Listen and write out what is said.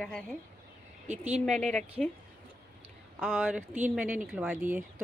रहा है। ये 3 मैंने रखे और 3 मैंने निकलवा दिए। तो।